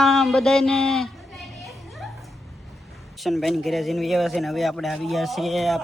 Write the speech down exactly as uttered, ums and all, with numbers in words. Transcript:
આમ બધાને કિશનભાઈ ઘરે જઈને આવ્યા છે ને હવે આપણે આવી ગયા છે.